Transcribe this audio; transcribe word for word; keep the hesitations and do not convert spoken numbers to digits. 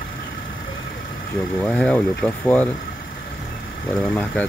Jogou a ré, olhou para fora. Agora vai marcar.